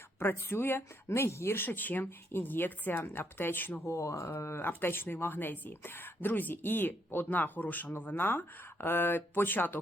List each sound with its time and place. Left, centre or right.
0.2 s a woman's voice: left
3.8 s a woman's voice: left